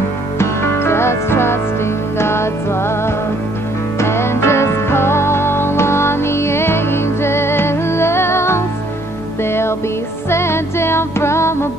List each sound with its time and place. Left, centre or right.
0.4 s music: left
4.0 s music: left